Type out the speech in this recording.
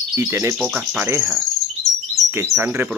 Y tener pocas parejas que están reproduciendo.